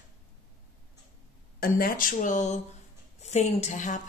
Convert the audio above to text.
a natural thing to happen.